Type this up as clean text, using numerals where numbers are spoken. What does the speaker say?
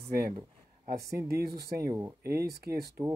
Dizendo: Assim diz o Senhor: Eis que estou